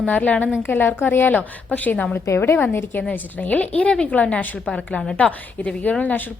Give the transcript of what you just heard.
മൂന്നാറിലാണ്, നിങ്ങൾക്ക് എല്ലാവർക്കും അറിയാലോ. പക്ഷേ നമ്മളിപ്പോൾ എവിടെ വന്നിരിക്കുകയെന്ന് വെച്ചിട്ടുണ്ടെങ്കിൽ ഇരവികുളം നാഷണൽ പാർക്കിലാണ് കേട്ടോ. ഇരവികുളം നാഷണൽ